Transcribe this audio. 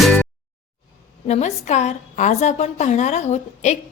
नमस्कार, आज आपण पाहणार आहोत एक.